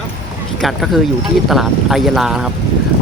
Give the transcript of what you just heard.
พิกัดก็คืออยู่ที่ตลาดไอยรานะครับ